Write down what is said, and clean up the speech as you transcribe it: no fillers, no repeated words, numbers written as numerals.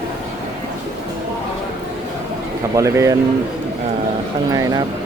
ครับบริเวณ ข้างในนะครับ